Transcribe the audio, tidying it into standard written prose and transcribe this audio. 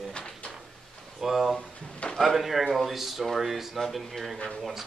Well, I've been hearing all these stories, and I've been hearing everyone's